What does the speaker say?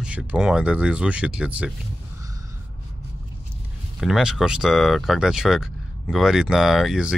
Звучит. По-моему, это и звучит Led Zeppelin. Понимаешь, потому что когда человек говорит на языке